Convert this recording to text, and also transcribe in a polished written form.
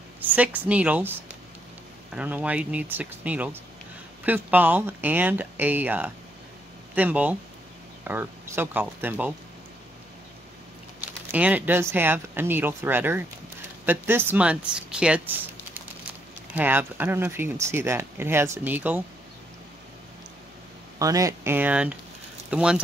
Six needles. I don't know why you'd need six needles. Poof ball and a thimble, or so-called thimble. And it does have a needle threader. But this month's kits have, I don't know if you can see that, it has an eagle on it, and the ones